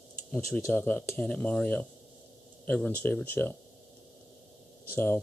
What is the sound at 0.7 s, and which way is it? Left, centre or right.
Speech, left.